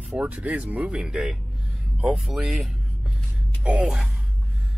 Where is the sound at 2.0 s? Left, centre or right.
Right.